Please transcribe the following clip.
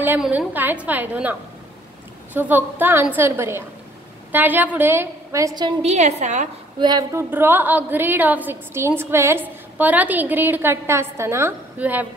म्हणून कांयच फायदो ना. सो फक्त आन्सर बरया. ताज्या फुडें क्वेश्चन डी आसा, you have to draw a grid of 16 squares. परत ही ग्रीड काडटा आसतना you have.